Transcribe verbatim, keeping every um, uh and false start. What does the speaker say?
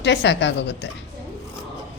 ಸಾಕಾಗೋಗುತ್ತೆ.